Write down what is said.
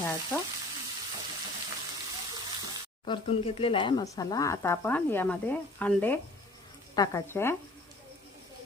घ्यायचं. परतून घेतलेला आहे मसाला. आता आपण यामध्ये अंडे टाकायचे आहे.